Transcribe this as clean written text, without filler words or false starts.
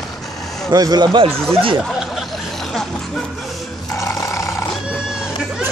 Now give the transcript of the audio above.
Non, il veut la balle, je vous ai dit.